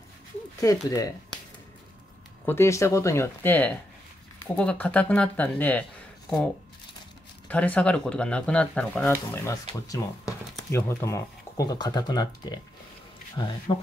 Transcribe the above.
テープで固定したことによって、ここが硬くなったんで、こう、垂れ下がることがなくなったのかなと思います。こっちも、両方とも、ここが硬くなって。はい。まあ、